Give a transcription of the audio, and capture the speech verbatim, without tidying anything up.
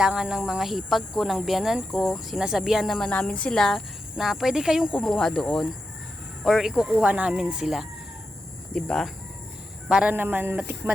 Ng mga hipag ko, ng biyanan ko, sinasabihan naman namin sila na pwede kayong kumuha doon or ikukuha namin sila. 'Di ba? Para naman matikman.